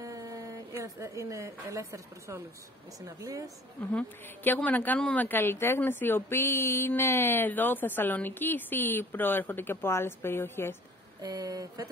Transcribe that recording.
Είναι ελεύθερες προς όλους οι συναυλίες. Και έχουμε να κάνουμε με καλλιτέχνες οι οποίοι είναι εδώ Θεσσαλονικείς ή προέρχονται και από άλλες περιοχές; Φέτος